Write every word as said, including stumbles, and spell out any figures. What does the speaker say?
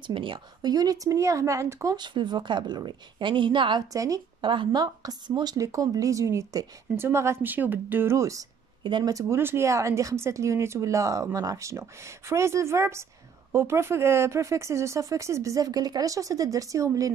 ثمانية، و unit ثمانية راه ما عندكمش في ال vocabulary. يعني هنا عاوتاني راه ما قسموش لكم ب les unités، نتوما غتمشيو بالدروس. إذا ما تقولوش لي عندي خمسة ال unit ولا ما نعرف شنو. Phrasal verbs و prefixes و suffixes، بزاف قال لك علاش استاذ درتيهم.